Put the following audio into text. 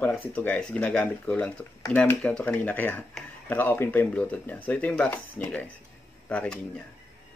Ko na kasi ito, guys, ginagamit ko lang to. Ginamit ko na to kanina kaya naka-open pa yung Bluetooth niya. So ito yung box niya, guys. Packaging niya.